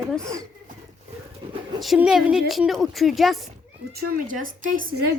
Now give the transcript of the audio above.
Şimdi evin içinde uçacağız. Uçamayacağız. Tek size.